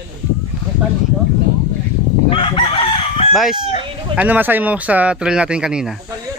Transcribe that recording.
Vice, ano masabi mo sa trail natin kanina?